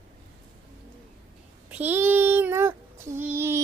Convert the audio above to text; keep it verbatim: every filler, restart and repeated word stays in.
פינוקי.